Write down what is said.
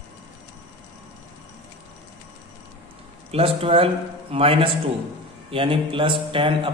Plus 12 minus 2 यानी plus 10।